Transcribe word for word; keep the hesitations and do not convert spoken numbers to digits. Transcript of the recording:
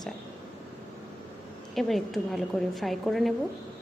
যায়। এবার একটু ভালো করে ফ্রাই করে নেব।